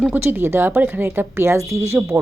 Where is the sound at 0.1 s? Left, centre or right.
Right.